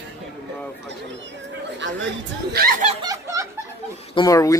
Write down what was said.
I love you too. Come on, we.